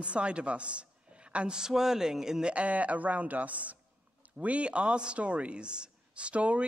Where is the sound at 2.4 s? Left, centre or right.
Right.